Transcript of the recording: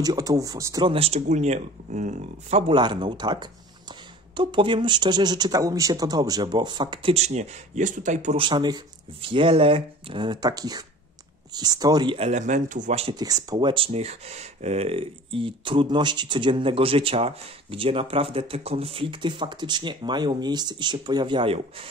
Chodzi o tą stronę szczególnie fabularną, tak? To powiem szczerze, że czytało mi się to dobrze, bo faktycznie jest tutaj poruszanych wiele takich historii, elementów właśnie tych społecznych i trudności codziennego życia, gdzie naprawdę te konflikty faktycznie mają miejsce i się pojawiają.